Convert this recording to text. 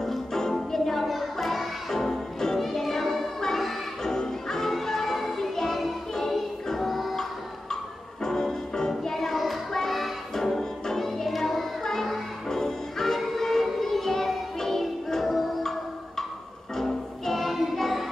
You know what? You know what? I go to dancing school. You know what? You know what? I'm learning every rule. Stand up.